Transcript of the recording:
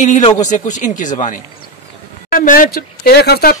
इन्हीं लोगों से कुछ इनकी ज़बानी। मैं एक हफ्ता।